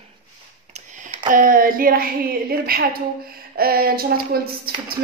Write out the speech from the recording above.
اللي ربحاتو. ان شاء الله تكون استفدت.